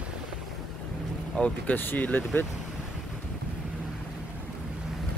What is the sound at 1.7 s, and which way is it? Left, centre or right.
Speech, left.